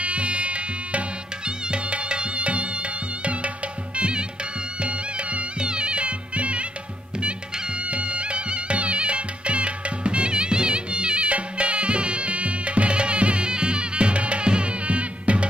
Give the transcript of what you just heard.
(no speech)